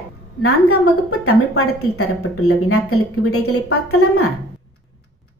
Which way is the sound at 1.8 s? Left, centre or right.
Left.